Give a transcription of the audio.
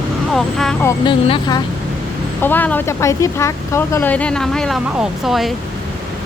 ออกทางออกหนึ่งนะคะ เพราะว่าเราจะไปที่พักเขาก็เลยแนะนำให้เรามาออกซอย